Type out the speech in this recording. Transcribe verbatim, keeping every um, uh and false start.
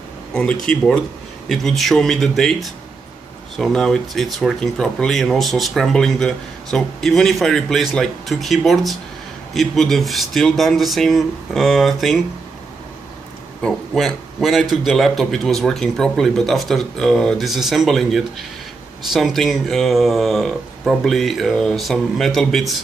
On the keyboard, it would show me the date. So now it's, it's working properly, and also scrambling the... So even if I replace like two keyboards, it would have still done the same uh, thing. So when, when I took the laptop, it was working properly, but after uh, disassembling it, something, uh, probably uh, some metal bits.